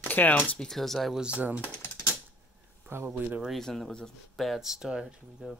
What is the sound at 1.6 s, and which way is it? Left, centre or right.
Typewriter, left.